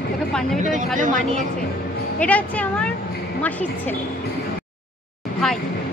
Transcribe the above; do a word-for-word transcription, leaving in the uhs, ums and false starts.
তোকে পাঞ্জাবিটা বেশ ভালো মানিয়েছে। এটা হচ্ছে আমার মাসির ছেলে ভাই।